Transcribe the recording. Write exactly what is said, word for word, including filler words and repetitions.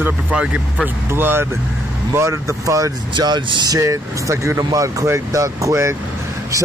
Up before I get first blood. Mud of the fudge, judge shit. Stuck you in the mud quick, duck quick.